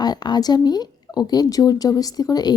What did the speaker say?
আর আজ আমি ওকে জোর জবরদস্তি করে এই